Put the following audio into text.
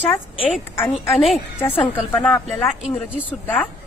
अशाच एक आणि अनेकच्या संकल्पना आपल्याला इंग्रजीत सुद्धा.